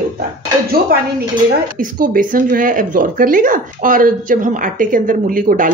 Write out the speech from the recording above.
होता। तो जो पानी निकलेगा इसको बेसन जो है एब्जॉर्ब कर लेगा और जब हम आटे के अंदर मूली को डालेंगे।